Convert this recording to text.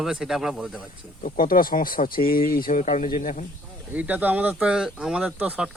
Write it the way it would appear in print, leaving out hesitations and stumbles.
হবে সেটা আমরা বলতে পারছি না। তো কতটা সমস্যা হচ্ছে এইসবের কারণের জন্য এখন? এইটা তো আমাদের তো শর্ট।